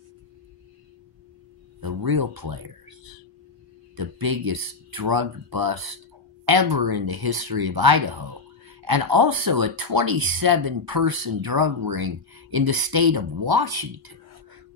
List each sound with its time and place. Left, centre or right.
1.8 s speech: right
3.9 s speech: right